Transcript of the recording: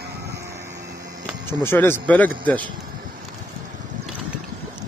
نتوما شو على زبالة قداش.